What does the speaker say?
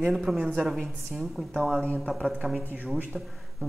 Tendendo para o menos 0,25, então a linha está praticamente justa. No